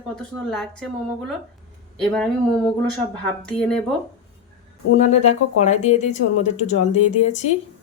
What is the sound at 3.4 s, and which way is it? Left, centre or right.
Speech, centre.